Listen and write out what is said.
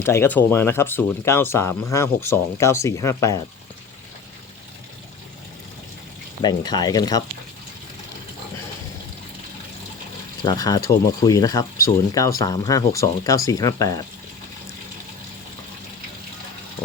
ใจก็โทรมานะครับ 0935629458 แบ่งขายกันครับ ราคาโทรมาคุยนะครับ 0935629458